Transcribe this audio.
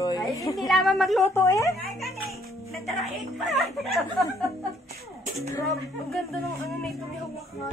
Ay, hindi lamang magluto eh. Ay, gani. Nadaraig pa. Grabe, ang ganda ng ano na ito, may hawakan.